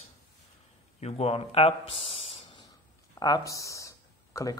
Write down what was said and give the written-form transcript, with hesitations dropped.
You go on apps, click.